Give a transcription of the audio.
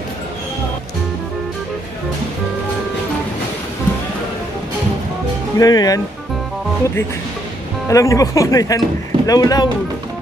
Tignan nyo yan. Putik. Alam niyo ba kung ano yan? Lawlaw.